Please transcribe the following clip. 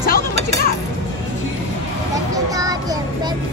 Tell them what you got.